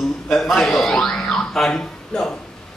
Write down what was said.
Michael. Haydn. No.